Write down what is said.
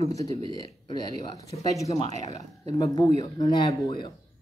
Come potete vedere, non è arrivato. Cioè, peggio che mai, ragazzi. Sembra buio, non è buio.